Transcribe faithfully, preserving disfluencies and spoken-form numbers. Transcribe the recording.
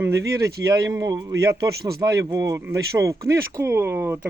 Не вірить, я йому, я точно знаю, бо знайшов книжку.